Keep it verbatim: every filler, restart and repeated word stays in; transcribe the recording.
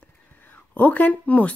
Hochen muss.